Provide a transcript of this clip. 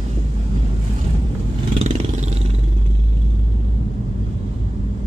(no speech)